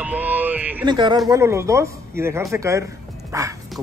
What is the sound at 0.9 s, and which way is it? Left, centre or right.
Speech, centre.